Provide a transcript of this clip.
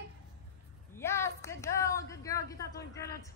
Yes, good girl, good girl. Get that thorn, get it.